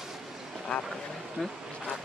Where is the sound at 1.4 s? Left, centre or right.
Centre.